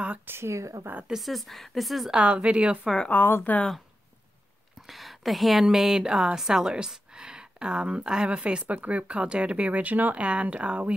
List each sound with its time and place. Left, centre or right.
0.3 s speech: right
1.2 s speech: centre
2.2 s speech: right
3.1 s speech: left
4.8 s speech: centre; by 10.9 s right